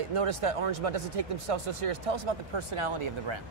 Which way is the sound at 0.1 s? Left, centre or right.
Right.